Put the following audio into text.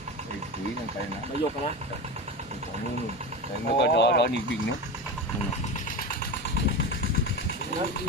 ไอ้ปุ๋ยนั่นไปนะ มายกนะ ของนู่นแต่มันก็ดอนี่วิ่งเนาะ